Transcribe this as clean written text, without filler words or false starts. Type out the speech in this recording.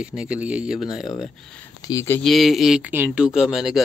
देखने के लिए ये बनाया हुआ है, ठीक है। ये एक इंटू का मैंने।